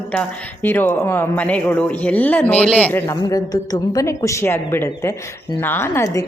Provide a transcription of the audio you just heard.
ಅಂತ ಇರೋ ಮನೆಗಳು ಎಲ್ಲ ನೋಡಿದ್ರೆ ನಮಗಂತೂ ತುಂಬಾ ಖುಷಿ ಆಗಿಬಿಡುತ್ತೆ. ನಾನು ಅದಕ್ಕೆ.